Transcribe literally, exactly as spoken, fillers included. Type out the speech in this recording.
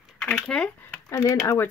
Okay, and then I would